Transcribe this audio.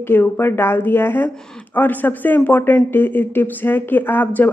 के ऊपर डाल दिया है। और सबसे इम्पोर्टेंट टिप्स है कि आप जब